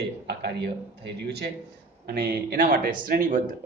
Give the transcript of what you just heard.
આ કાર્ય થઈ રહ્યું છે અને એના માટે શ્રેણીબદ્ધ.